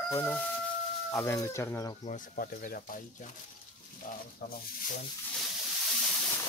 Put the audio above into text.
Fânul. Avem lucernă, cum se poate vedea pe aici. Da, o să luăm fân.